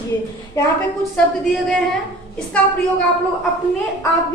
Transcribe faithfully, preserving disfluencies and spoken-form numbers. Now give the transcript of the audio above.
यहाँ पे कुछ शब्द दिए गए हैं, इसका प्रयोग आप लोग अपने आप।